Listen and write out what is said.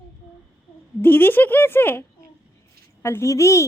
দিদি শিখিয়েছে? আর দিদি।